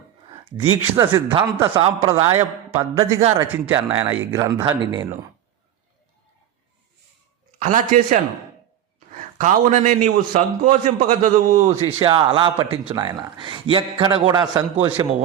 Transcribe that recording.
దీక్షిత సిద్ధాంత సాంప్రదాయ పద్ధతిగా రచించాను నాయన ఈ గ్రంథాన్ని. నేను అలా చేశాను. కావుననే నీవు సంకోచింపక చదువు శిష్య, అలా పట్టించు నాయన. ఎక్కడ కూడా సంకోచము.